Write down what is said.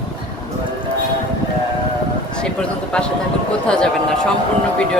সে পর্যন্ত পাশে থাকুন, কোথাও যাবেন না, সম্পূর্ণ ভিডিও।